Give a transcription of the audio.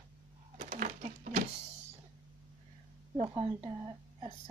I take this look on the.